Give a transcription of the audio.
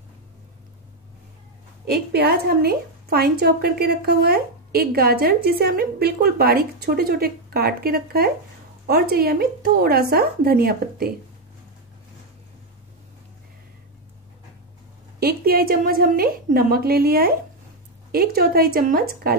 एक प्याज हमने फाइन चॉप करके रखा हुआ है, एक गाजर जिसे हमने बिल्कुल बारीक छोटे छोटे काट के रखा है, और चाहिए हमें थोड़ा सा धनिया पत्ते। 1/3 चम्मच हमने नमक ले लिया है, 1/4 चम्मच काली।